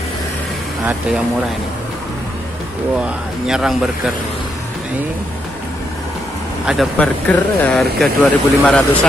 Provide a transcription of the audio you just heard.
Ada yang murah ini. Wah, nyerang burger. Ini ada burger harga 2.500-an.